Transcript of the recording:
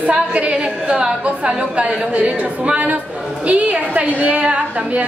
Sacre en esta cosa loca de los derechos humanos y esta idea también.